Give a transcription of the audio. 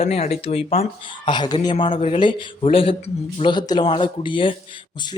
அடைத்து வைப்பான். ஆக கண்ணியமானவர்களே, உலகத்தில் வாழக்கூடிய முஸ்லிம்.